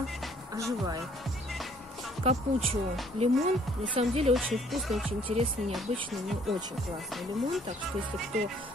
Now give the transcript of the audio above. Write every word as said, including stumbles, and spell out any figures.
Оживает. Капучио лимон. На самом деле очень вкусный, очень интересный, необычный, но очень классный лимон. Так что если кто